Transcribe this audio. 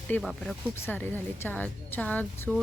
ते वापरा. खूप सारे झाले, चार चार जोड.